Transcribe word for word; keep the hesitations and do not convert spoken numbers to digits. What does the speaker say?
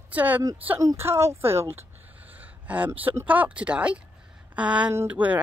Um, Sutton Coldfield, um, Sutton Park today, and we're